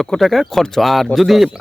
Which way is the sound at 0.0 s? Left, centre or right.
Centre.